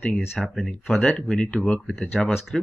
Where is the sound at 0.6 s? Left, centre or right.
Centre.